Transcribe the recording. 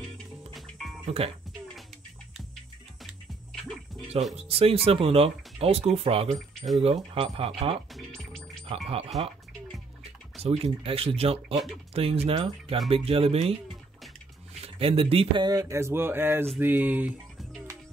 Okay. So, seems simple enough. Old school Frogger. There we go. Hop, hop, hop. Hop, hop, hop. So we can actually jump up things now. Got a big jelly bean. And the D-pad as well as the